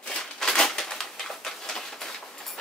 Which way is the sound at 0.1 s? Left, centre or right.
Centre.